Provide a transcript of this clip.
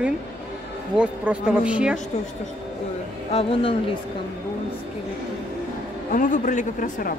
Хвост просто вообще. Что? А вон на английском. Bone skeleton. А мы выбрали как раз араб.